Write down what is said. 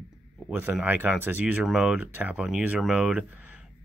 with an icon that says user mode. Tap on user mode.